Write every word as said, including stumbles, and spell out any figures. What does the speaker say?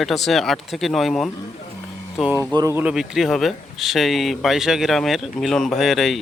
এটা আছে আট থেকে নয় মন। তো গরুগুলো বিক্রি হবে সেই বাইশা গ্রামের মিলন ভাইয়ের এই।